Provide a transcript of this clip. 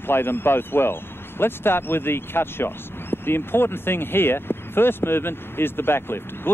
Play them both well. Let's start with the cut shots. The important thing here, first movement, is the backlift. Good.